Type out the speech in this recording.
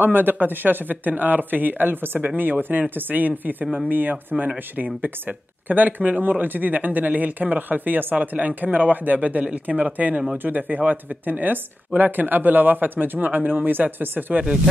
أما دقة الشاشة في ال XR فهي 1792 في 828 بكسل. كذلك من الأمور الجديدة عندنا اللي هي الكاميرا الخلفية، صارت الآن كاميرا واحدة بدل الكاميرتين الموجودة في هواتف ال XS، ولكن أبل أضافت مجموعة من المميزات في ال software.